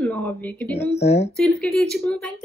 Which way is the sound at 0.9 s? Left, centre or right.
Left.